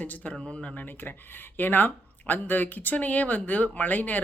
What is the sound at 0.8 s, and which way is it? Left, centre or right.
Speech, left.